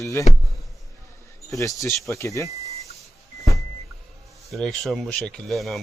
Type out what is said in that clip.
Prestige paketin. Direksiyon bu şekilde hemen.